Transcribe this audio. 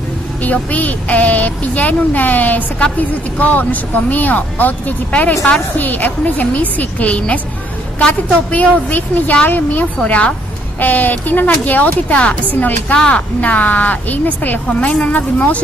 Οι οποίοι πηγαίνουν σε κάποιο ιδιωτικό νοσοκομείο, ότι και εκεί πέρα έχουν γεμίσει οι κλίνες, κάτι το οποίο δείχνει για άλλη μία φορά την αναγκαιότητα συνολικά να είναι στελεχωμένο ένα δημόσιο.